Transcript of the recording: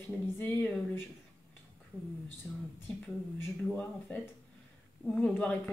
Finaliser le jeu. Donc c'est un type jeu de l'oie en fait, où on doit répondre.